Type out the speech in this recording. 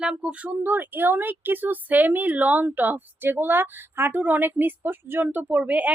খুব সুন্দর ইউনিক কিছু semi long tops, যেগুলা হাঁটুর অনেক নিচ পর্যন্ত পড়বে।